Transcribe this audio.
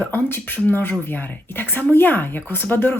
On ci przymnożył wiarę. I tak samo ja, jako osoba dorosła.